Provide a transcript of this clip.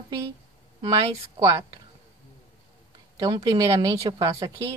Mais 4. Então, primeiramente eu faço aqui